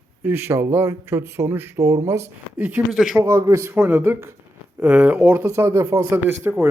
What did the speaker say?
İnşallah kötü sonuç doğurmaz. İkimiz de çok agresif oynadık. Orta saha defansa destek oynadık.